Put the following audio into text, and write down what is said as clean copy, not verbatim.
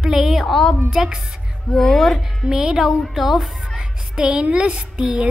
Play objects were made out of stainless steel.